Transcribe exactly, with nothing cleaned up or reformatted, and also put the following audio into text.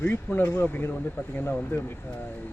விழிப்புணர்வு அப்படிங்கிறது வந்து பார்த்திங்கன்னா வந்து.